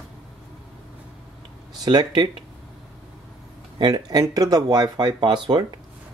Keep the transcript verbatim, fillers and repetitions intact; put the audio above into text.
Select it and enter the Wi-Fi password.